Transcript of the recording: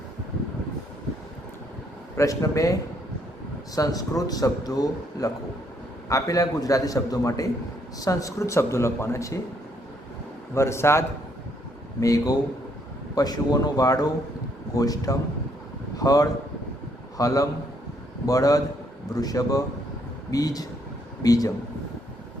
પ્રશ્ન 2, સંસ્કૃત શબ્દો લખો. આપેલા ગુજરાતી શબ્દો માટે સંસ્કૃત શબ્દો લખવાના છે. વરસાદ, મેઘો, પશુઓનો વાડો, ગોષ્ઠમ, હળ, હલમ, બળદ, વૃષભ, બીજ, બીજમ.